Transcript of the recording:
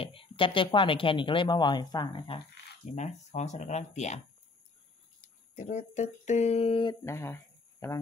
จับใจความได้แค่นี้ก็เลยมาเว้าให้ฟังนะคะ เห็นไหม ของฉันกำลังเตรียม ตืดตืดตืดนะคะ กำลัง